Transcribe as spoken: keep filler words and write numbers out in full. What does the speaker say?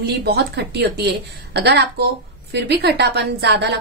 इमली बहुत खट्टी होती है, अगर आपको फिर भी खट्टापन ज्यादा लगता।